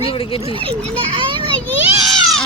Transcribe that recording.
ഇവിടെ കെട്ടി.